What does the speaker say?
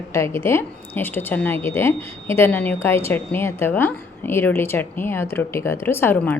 ಆಗಿದೆ, ಎಷ್ಟು ಚೆನ್ನಾಗಿದೆ. ಇದನ್ನು ನೀವು ಕಾಯಿ ಚಟ್ನಿ ಅಥವಾ ಈರುಳ್ಳಿ ಚಟ್ನಿ ಯಾವುದ್ರೊಟ್ಟಿಗಾದರೂ ಸರ್ವ್ ಮಾಡಿ.